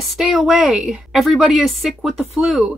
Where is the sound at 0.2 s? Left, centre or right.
Centre.